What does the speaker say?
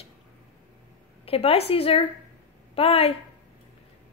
Okay, bye, Caesar. Bye.